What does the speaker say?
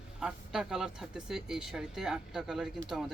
8টা colour থাকতেছে এই শাড়িতে, 8টা কালার কিন্তু আমাদের।